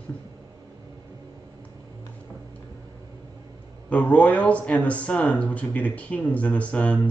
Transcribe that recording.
The Royals and the Suns, which would be the Kings and the Suns.